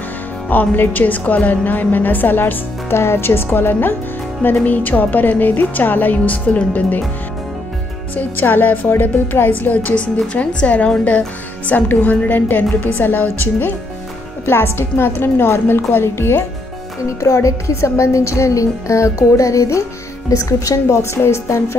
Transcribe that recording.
Omelette చేసుకోవాలన్నా, ఏమైనా salads తయారు చేసుకోవాలన్నా మనం ఈ చాపర్ అనేది చాలా యూస్ఫుల్ ఉంటుంది. సో ఇది చాలా అఫోర్డబుల్ ప్రైస్లో వచ్చేసింది friends. Around some 210 rupees అలా వచ్చింది. ప్లాస్టిక్ మాత్రం నార్మల్ క్వాలిటీయే. నేను ఈ ప్రోడక్ట్కి సంబంధించిన లింక్ కోడ్ అనేది డిస్క్రిప్షన్ బాక్స్లో ఇస్తాను.